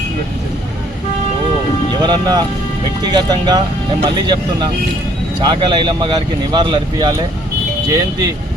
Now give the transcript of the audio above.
ఎవరన్నా వ్యక్తిగతంగా నేను మళ్ళీ చెప్తున్నా, చాకలి ఐలమ్మ గారికి నివాళులు అర్పించాలి. జయంతి.